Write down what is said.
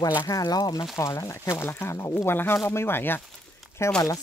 วันละ5 รอบนะพอแล้วแหละแค่วันละ5 รอบอู้วันละ5 รอบไม่ไหวอะแค่วันละ